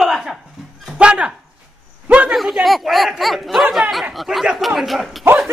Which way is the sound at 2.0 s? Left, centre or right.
Right.